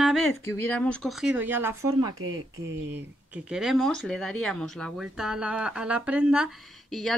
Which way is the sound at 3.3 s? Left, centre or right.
Centre.